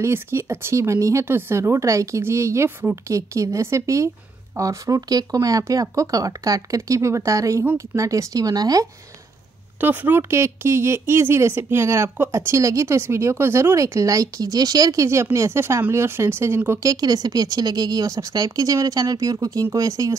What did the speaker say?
इसकी अच्छी बनी है, तो ज़रूर ट्राई कीजिए ये फ्रूट केक की रेसिपी। और फ्रूट केक को मैं यहाँ पे आपको काट काट करके भी बता रही हूँ कितना टेस्टी बना है। तो फ्रूट केक की ये इजी रेसिपी अगर आपको अच्छी लगी तो इस वीडियो को ज़रूर एक लाइक कीजिए, शेयर कीजिए अपने ऐसे फैमिली और फ्रेंड्स से जिनको केक की रेसिपी अच्छी लगेगी, और सब्सक्राइब कीजिए मेरे channel pure cooking को ऐसे ही।